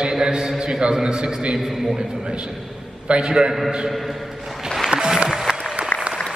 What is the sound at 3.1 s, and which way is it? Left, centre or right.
Speech, right.